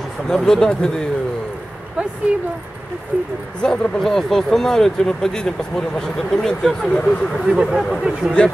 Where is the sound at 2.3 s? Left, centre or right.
Right.